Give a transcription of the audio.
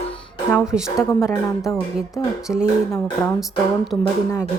ನಾವು ಫಿಶ್ ತೊಗೊಂಬರೋಣ ಅಂತ ಹೋಗಿದ್ದು. ಆ್ಯಕ್ಚುಲಿ ನಾವು ಪ್ರಾನ್ಸ್ ತೊಗೊಂಡು ತುಂಬ ದಿನ ಆಗಿತ್ತು.